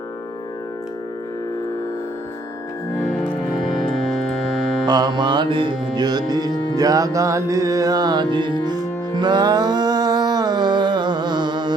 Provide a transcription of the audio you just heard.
আমারে যদি জাগালে আজ না।